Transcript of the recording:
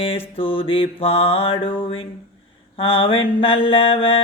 സ്തുതി പാടുവിൻ, അവൻ നല്ലവൻ.